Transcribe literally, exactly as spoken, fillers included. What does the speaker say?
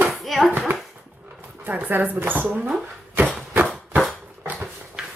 Так, зараз буде шумно.